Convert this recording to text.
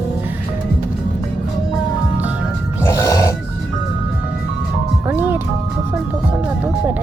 อ๋อนี่ทุกคนทุกคนเราต้องเปิด